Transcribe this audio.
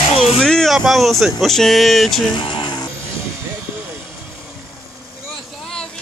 Exclusiva pra você. Oxente.